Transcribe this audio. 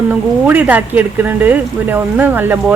ഒന്നും കൂടി ഇതാക്കി എടുക്കുന്നുണ്ട്. പിന്നെ ഒന്ന് നല്ലപോലെ.